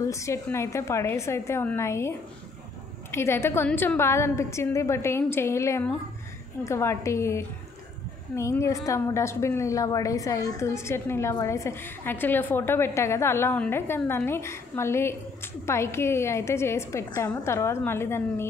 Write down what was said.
తులసి చెట్టును అయితే పడేసి అయితే ఉన్నాయి. ఇదైతే కొంచెం బాధ అనిపించింది, బట్ ఏం చేయలేము. ఇంకా వాటి ఏం చేస్తాము, డస్ట్బిన్ ఇలా పడేసాయి, తులసి చెట్టుని ఇలా పడేసాయి. యాక్చువల్గా ఫోటో పెట్టా కదా అలా ఉండే, కానీ దాన్ని మళ్ళీ పైకి అయితే చేసి పెట్టాము. తర్వాత మళ్ళీ దాన్ని.